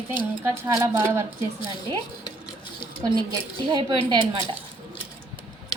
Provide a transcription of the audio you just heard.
అయితే ఇంకా చాలా బాగా వర్క్ చేస్తుందండి. కొన్ని గట్టిగా అయిపోయి ఉంటాయి అన్నమాట.